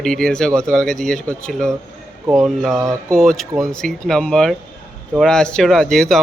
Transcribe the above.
ডিটেলসে গতকালকে জিজ্ঞেস করছিল কোন কোচ, কোন সিট নাম্বার। তো ওরা আসছে, ওরা যেহেতু।